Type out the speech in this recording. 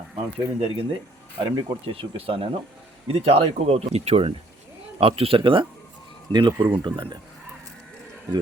మనం చేయడం జరిగింది. ఆ రెమెడీ కూడా చేసి చూపిస్తాను నేను. ఇది చాలా ఎక్కువగా అవుతుంది. ఇది చూడండి, ఆకు చూస్తారు కదా, దీనిలో పురుగు ఉంటుందండి. ఇది.